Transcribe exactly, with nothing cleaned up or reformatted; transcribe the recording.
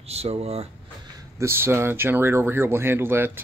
So uh, this uh, generator over here will handle that.